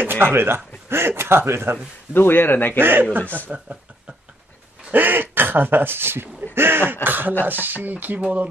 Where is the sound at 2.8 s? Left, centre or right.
Right.